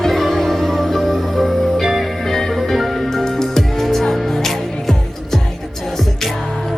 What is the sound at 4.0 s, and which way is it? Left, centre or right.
Music, centre.